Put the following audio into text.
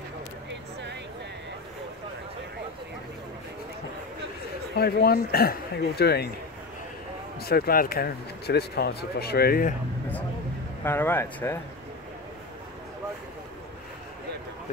Hi everyone, how are you all doing? I'm so glad I came to this part of Australia, Ballarat here.